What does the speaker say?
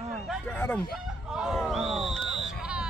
Got him. Oh.